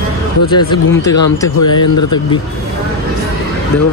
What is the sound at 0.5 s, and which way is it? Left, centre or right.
Speech, centre.